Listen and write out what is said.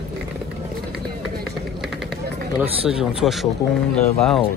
俄罗斯这种做手工的玩偶。